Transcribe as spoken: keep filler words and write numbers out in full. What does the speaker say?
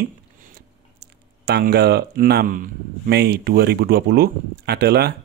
Tanggal enam Mei dua ribu dua puluh adalah.